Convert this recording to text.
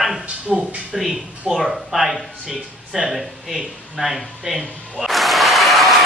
1, 2, 3, 4, 5, 6, 7, 8, 9, 10.